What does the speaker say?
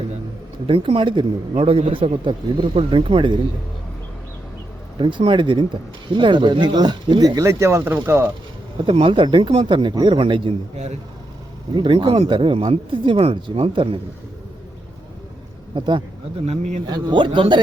Drink ಮಾಡಿದ್ದೀರಿ ನೀವು, ನೋಡೋಕೆ ಇಬ್ಬರು ಸಹ ಗೊತ್ತಾಗ್ತದೆ. ಇಬ್ಬರು ಕೂಡ ಡ್ರಿಂಕ್ ಮಾಡಿದ್ದೀರಿ ಅಂತ, ಡ್ರಿಂಕ್ಸ್ ಮಾಡಿದ್ದೀರಿ ಅಂತ ಇಲ್ಲ ಹೇಳ್ಬೋದು. ಇಲ್ಲ. ನಿಗ್ಲಚ್ಚ ಮಲ್ತರ ಬುಕ್ಕ. ಮತ್ತೆ ಮಲ್ತಾರೆ, ಡ್ರಿಂಕ್ ಮಾಡ್ತಾರೆ ನೀವು ಕ್ಲಿಯರ್ ಬಣ್ಣ ಇಜ್ಜಿಂದ. ಇಲ್ಲಿ ಡ್ರಿಂಕ್ ಮಂತಾರೆ, ಮಂತ್ ಜೀವನ ನೋಡ್ಚಿ ಮಲ್ತಾರೆ ನೀವು ಮತ್ತಾ. ಅದು ನಮಗೆ ತೊಂದರೆ.